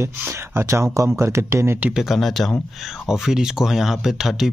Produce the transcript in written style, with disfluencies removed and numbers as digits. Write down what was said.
और चाहूँ कम करके 1080 पे करना चाहूँ और फिर इसको यहाँ पे 30।